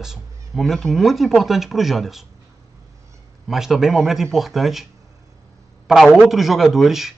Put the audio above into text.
Momento muito importante para o Janderson. Mas também momento importante para outros jogadores.